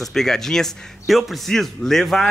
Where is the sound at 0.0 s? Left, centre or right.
Centre.